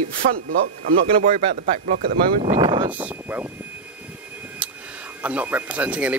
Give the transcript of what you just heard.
Front block, I'm not going to worry about the back block at the moment because, well, I'm not representing any.